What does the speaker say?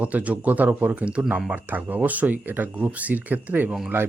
যোগ্যতার উপর কিন্তু নাম্বার থাকবে। অবশ্যই এটা গ্রুপ সির ক্ষেত্রে এবং।